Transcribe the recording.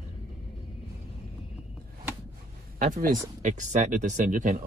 Everything is exactly the same. You can